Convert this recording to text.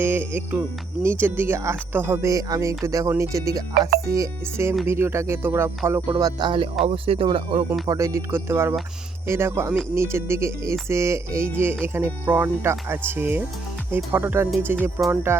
একটু নিচের দিকে আসতে হবে। আমি একটু দেখো নিচের দিকে আসছি। সেম ভিডিওটাকে তোমরা ফলো করবা, তাহলে অবশ্যই তোমরা ওরকম ফটো এডিট করতে পারবা। এই দেখো আমি নিচের দিকে এসে এই যে এখানে প্রনটা আছে, এই ফটোটার নিচে যে প্রনটা,